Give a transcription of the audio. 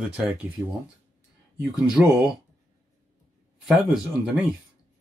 The turkey if you want. You can draw feathers underneath.